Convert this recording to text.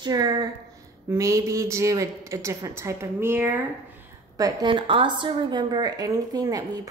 Maybe do a different type of mirror, but then also remember anything that we